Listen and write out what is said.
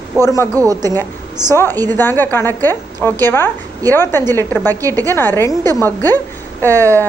ஒரு மக்கு ஊற்றுங்க. ஸோ இதுதாங்க கணக்கு. ஓகேவா? 25 லிட்டர் பக்கெட்டுக்கு நான் 2 மக்கு.